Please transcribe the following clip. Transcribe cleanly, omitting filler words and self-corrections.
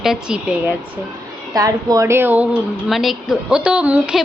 চিপে গেছে। তারপরে ও মানে ও তো মুখে।